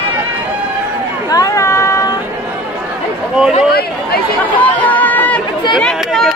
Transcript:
Kara! Bacolod! Ay, sino Bacolod!